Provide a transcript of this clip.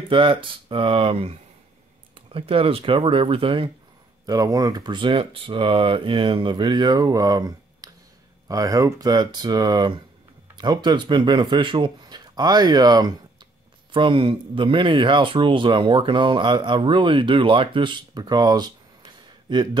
I think that has covered everything that I wanted to present in the video. I hope that it's been beneficial. From the many house rules that I'm working on, I really do like this because it